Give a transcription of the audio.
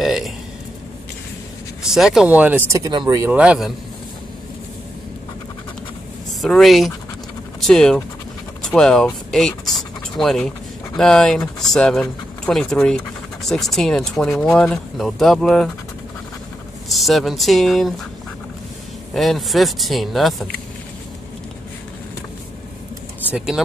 Okay. Second one is ticket number 11. 3, 2, 12, 8, 20, 9, 7, 23, 16, and 21. No doubler. 17 and 15. Nothing. Ticket number